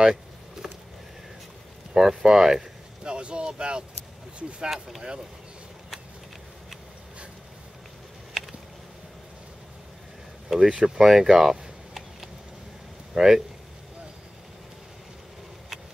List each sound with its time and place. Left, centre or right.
0.0 s a sound: centre
2.0 s speech: centre
3.0 s speech: right
10.6 s speech: right
11.0 s a sound: centre
13.1 s speech: centre